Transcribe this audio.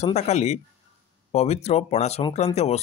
ଆସନ୍ତାକାଲି ପବିତ୍ର ପଣା ସଂକ୍ରାନ୍ତି।